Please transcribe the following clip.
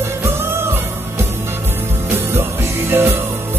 Camino.